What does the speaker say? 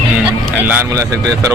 आणि लहान मुलांसाठी सर्व.